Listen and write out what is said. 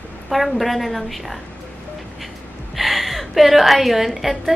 Parang bra na lang siya. Pero ayun, ito.